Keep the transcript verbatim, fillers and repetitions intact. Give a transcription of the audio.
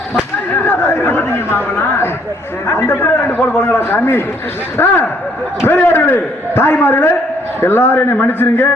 அந்த பிள்ளை ரெண்டு போடு போடுங்களா சாமி. ஆ, பெரியார்களே, தாய்மார்களே, எல்லாரும் என்னை மன்னிச்சிருங்க.